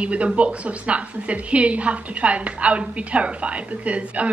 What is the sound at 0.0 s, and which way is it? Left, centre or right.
A woman's voice, right.